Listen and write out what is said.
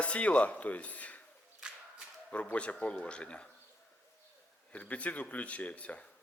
Сіла, то есть в робоче положення. Гербіцид включився.